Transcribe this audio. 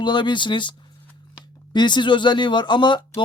Kullanabilirsiniz. Pilsiz özelliği var ama.